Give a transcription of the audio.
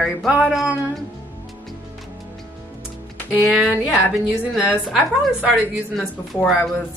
Very bottom. And yeah, I've been using this. I probably started using this before I was